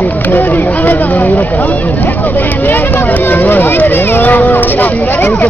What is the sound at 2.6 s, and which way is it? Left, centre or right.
Speech, left.